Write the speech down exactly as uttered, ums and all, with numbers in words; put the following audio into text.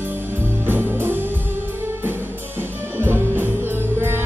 The ground.